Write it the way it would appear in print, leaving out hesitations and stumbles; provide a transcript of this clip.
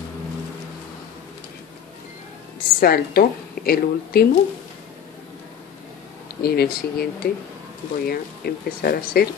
Salto el último y en el siguiente voy a empezar a hacer.